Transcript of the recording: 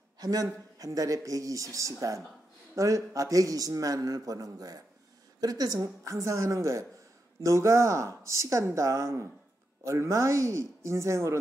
하면 한 달에 120시간을, 120만 원을 버는 거예요. 그럴 때 항상 하는 거예요. 너가 시간당 얼마의 인생으로